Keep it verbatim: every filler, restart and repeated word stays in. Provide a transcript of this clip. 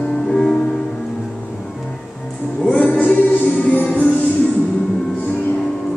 Where did you get those shoes?